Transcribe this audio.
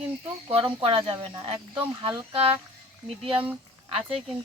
কিন্তু গরম করা যাবে না, একদম হালকা মিডিয়াম আছে কিন্তু।